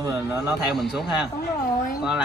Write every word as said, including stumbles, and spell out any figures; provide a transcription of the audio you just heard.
Nó, nó theo mình xuống ha. Đúng rồi. Con.